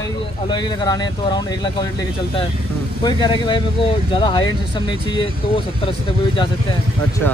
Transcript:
Alloy wheel कराने हैं तो अराउंड 1 लाख का बजट लेके चलता है। कोई कह रहा है कि भाई मेरे को ज़्यादा high and system नहीं चाहिए तो वो 70-80 तक भी जा सकते हैं। अच्छा।